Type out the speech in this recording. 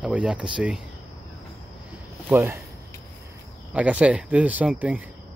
That way y'all can see. But like I said, this is something.